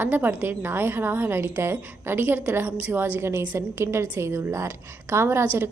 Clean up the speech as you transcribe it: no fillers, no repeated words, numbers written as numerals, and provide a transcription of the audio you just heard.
அந்த படத்தில் நாயகனாக நடித்த நடிகர் திலகம் சிவாஜி கணேசன் கிண்டல் செய்துள்ளார். காமராஜருக்கு.